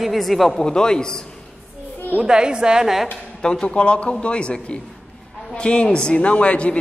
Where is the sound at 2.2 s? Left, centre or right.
Centre.